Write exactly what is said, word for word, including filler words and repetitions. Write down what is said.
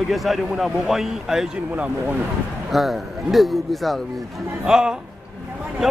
Sade muna mogoyi ayejin muna mogoyi. Ah, nde yoge sa mi. Ah.